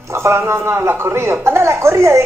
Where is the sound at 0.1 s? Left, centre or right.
Right.